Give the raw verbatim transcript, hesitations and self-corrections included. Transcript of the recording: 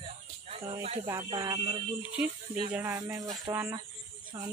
ତ ଏଠି ବାବା ଆମର ବୁଲୁଛି, ଦୁଇ ଜଣ ଆମେ ବର୍ତ୍ତମାନ।